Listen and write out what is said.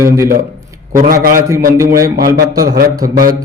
दिलं. कोरोना काळातील मंदीमुळे मालमत्ता धारक थकबाकी.